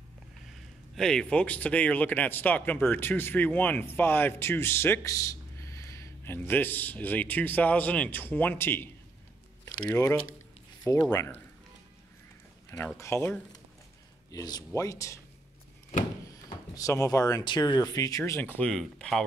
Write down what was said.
Hey folks, today you're looking at stock number 231526, and this is a 2020 Toyota 4Runner, and our color is white. Some of our interior features include power